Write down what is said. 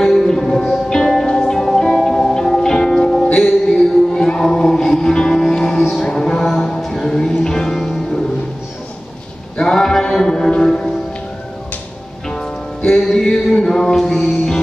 Did you know these were about your eagles divers? Did you know these?